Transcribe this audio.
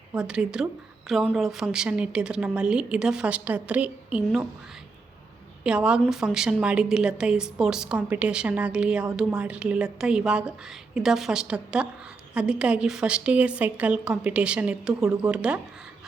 ಒದ್ರಿದ್ರು. Ground ಒಳಗೆ function ಇಟ್ಟಿದ್ರು ನಮ್ಮಲ್ಲಿ. ಇದು ಫಸ್ಟ್ ಆತ್ರಿ. ಇನ್ನು ಯಾವಾಗ್ಲೂ ಫಂಕ್ಷನ್ ಮಾಡಿದ್ದಿಲ್ಲತ್ತ. ಈ ಸ್ಪೋರ್ಟ್ಸ್ ಕಾಂಪಿಟೇಷನ್ ಆಗಲಿ ಯಾವುದು ಮಾಡಿರಲಿಲ್ಲತ್ತ. ಇವಾಗ ಇದು ಫಸ್ಟ್ ಅತ್ತ. ಅದಕ್ಕಾಗಿ ಫಸ್ಟಿಗೆ ಸೈಕಲ್ ಕಾಂಪಿಟೇಷನ್ ಇತ್ತು ಹುಡುಗರ್ದ.